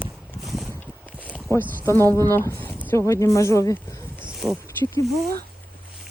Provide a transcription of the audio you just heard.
Ось встановлено сьогодні межові стовпчики були.